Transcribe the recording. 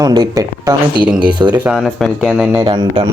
ഉണ്ട്, പെട്ടെന്ന് തീരും കേസ്. ഒരു സാധനം സ്മെൽറ്റ് ചെയ്യാൻ തന്നെ രണ്ടെണ്ണം.